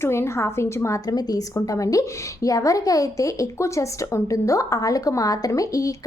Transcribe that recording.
2.5 inch మాత్రమే తీసుకుంటామండి. ఎవరికైతే ఎక్కువ చెస్ట్ ఉంటుందో వాళ్ళకు మాత్రమే.